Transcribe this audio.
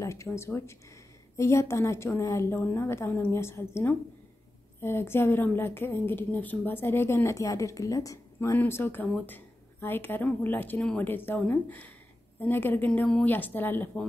ላቸውን ሰዎች እያጣናቸው ነው ያለውና በጣም ነው የሚያሳዝነው። እግዚአብሔር አምላክ እንግዲህ ነፍሱን በአጸደ ገነት ያድርግለት። ማንም ሰው ከሞት አይቀርም፣ ሁላችንም ወደዛው ነን። ነገር ግን ደግሞ ያስተላለፈው